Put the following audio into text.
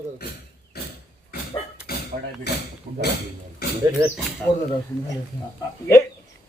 ए.